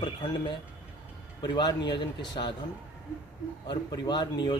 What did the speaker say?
प्रखंड में परिवार नियोजन के साधन और परिवार नियोजन।